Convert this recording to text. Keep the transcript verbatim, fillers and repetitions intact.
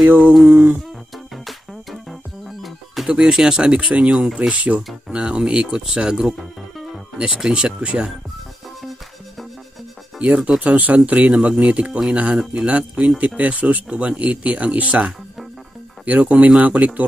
Yung ito po yung sinasabi ko sa inyong presyo na umiikot sa group. Na screenshot ko siya. Year two thousand three na magnetic po ang hinahanap nila, twenty pesos to one eighty ang isa. Pero kung may mga kolektor